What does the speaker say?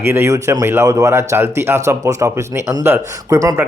રહ્યું છે. મહિલાઓ દ્વારા ચાલતી આ સબ પોસ્ટ ઓફિસની અંદર કોઈપણ પ્રકાર